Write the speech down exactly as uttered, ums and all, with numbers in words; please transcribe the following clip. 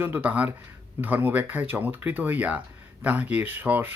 তাহার ধর্মব্যাখ্যায় চমৎকৃত হইয়া তাহাকে স্ব।